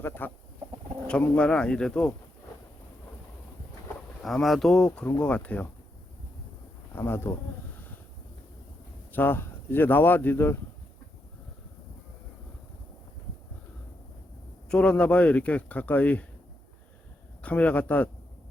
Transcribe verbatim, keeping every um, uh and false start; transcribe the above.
닭 전문가는 아니래도 아마도 그런 것 같아요. 아마도. 자, 이제 나와 니들. 쫄았나봐요. 이렇게 가까이 카메라 갖다.